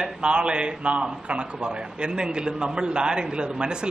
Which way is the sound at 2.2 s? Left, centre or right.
Right.